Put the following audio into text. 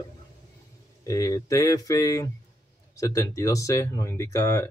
TF72C nos indica